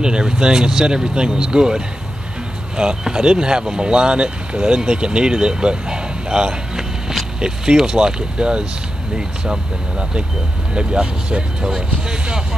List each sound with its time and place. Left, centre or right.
0.0 s speech: right
3.0 s speech: right